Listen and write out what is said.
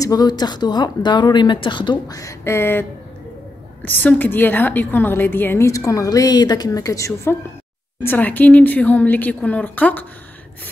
تبغيو تاخذوها ضروري ما تاخذوا السمك ديالها يكون غليظ، يعني تكون غليظة كما كتشوفوا. راه كاينين فيهم اللي كيكونوا رقاق.